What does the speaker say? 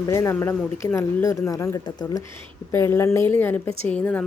നമ്മുടെ മുടിക്ക് നല്ലൊരു നിറം കിട്ടത്തുള്ളൂ. ഇപ്പോൾ എള്ളെണ്ണയിൽ ഞാനിപ്പോൾ ചെയ്യുന്ന.